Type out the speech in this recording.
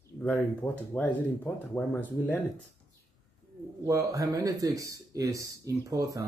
very important? Why is it important? Why must we learn it? Well, hermeneutics is important.